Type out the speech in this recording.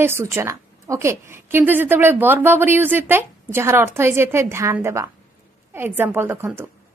ସୂଚନା। ଓକେ, କିନ୍ତୁ ଯେତେବେଳେ ଭର୍ବ ଭାବରେ ୟୁଜ୍ ହେଇଥାଏ, ଯାହାର ଅର୍ଥ ହେଇଯାଇଥାଏ ଧ୍ୟାନ ଦେବା। ଏକ୍ସାମ୍ପଲ ଦେଖନ୍ତୁ।